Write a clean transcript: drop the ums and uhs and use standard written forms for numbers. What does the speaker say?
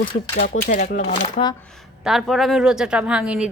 ওষুধটা কোথায় রাখলাম অনফা। তারপর আমি রোজাটা ভাঙিনি।